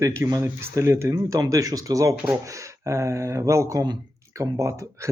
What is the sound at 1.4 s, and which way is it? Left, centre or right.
Speech, right.